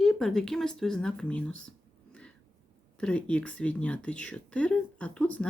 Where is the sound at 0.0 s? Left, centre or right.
Centre.